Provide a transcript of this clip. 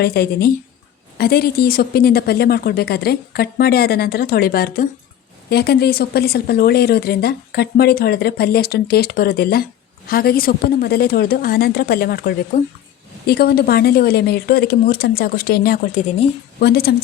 ತೊಳಿತಾ ಇದ್ದೀನಿ. ಅದೇ ರೀತಿ ಈ ಸೊಪ್ಪಿನಿಂದ ಪಲ್ಯ ಮಾಡ್ಕೊಳ್ಬೇಕಾದ್ರೆ ಕಟ್ ಮಾಡಿ ಆದ ನಂತರ ತೊಳಿಬಾರ್ದು. ಯಾಕಂದರೆ ಈ ಸೊಪ್ಪಲ್ಲಿ ಸ್ವಲ್ಪ ಲೋಳೆ ಇರೋದ್ರಿಂದ ಕಟ್ ಮಾಡಿ ತೊಳೆದ್ರೆ ಪಲ್ಯ ಅಷ್ಟೊಂದು ಟೇಸ್ಟ್ ಬರೋದಿಲ್ಲ. ಹಾಗಾಗಿ ಸೊಪ್ಪನ್ನು ಮೊದಲೇ ತೊಳೆದು ಆನಂತರ ಪಲ್ಯ ಮಾಡ್ಕೊಳ್ಬೇಕು. ಈಗ ಒಂದು ಬಾಣಲೆ ಒಲೆ ಮೇಲಿಟ್ಟು ಅದಕ್ಕೆ 3 ಚಮಚ ಆಗುವಷ್ಟು ಎಣ್ಣೆ ಹಾಕೊಳ್ತಿದ್ದೀನಿ. 1 ಚಮಚ.